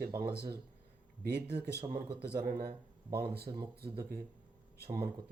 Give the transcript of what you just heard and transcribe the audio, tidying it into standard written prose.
বাংলাদেশের বীরদেরকে সম্মান করতে জানে না, বাংলাদেশের মুক্তিযুদ্ধকে সম্মান করতে।